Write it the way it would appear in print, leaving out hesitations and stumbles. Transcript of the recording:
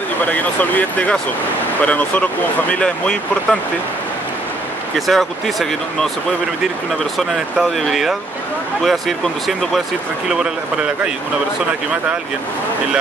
Y para que no se olvide este caso, para nosotros como familia es muy importante que se haga justicia, que no se puede permitir que una persona en estado de ebriedad pueda seguir conduciendo, pueda seguir tranquilo para la calle. Una persona que mata a alguien en la